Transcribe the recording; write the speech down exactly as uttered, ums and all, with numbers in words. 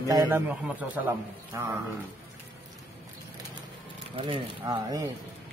Kayak Nabi Muhammad shallallahu alaihi wasallam. Nah. Ini, ah, ini.